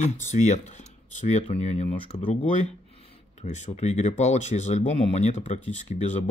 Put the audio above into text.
Цвет. Цвет у нее немножко другой. То есть вот у Игоря Павловича из альбома монета практически без